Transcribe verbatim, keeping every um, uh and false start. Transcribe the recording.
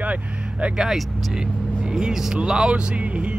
Guy, that guy's, he's lousy. He.